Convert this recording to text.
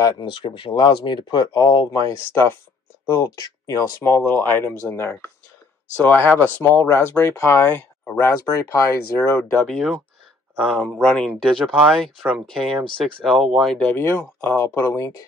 That in the description. Allows me to put all my stuff, little, you know, small little items in there. So I have a small Raspberry Pi, a Raspberry Pi Zero W, running DigiPi from KM6LYW. I'll put a link